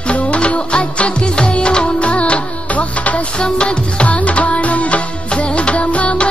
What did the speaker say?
لویو اچکزیو نه وخت صمد خان غواړم، زه د.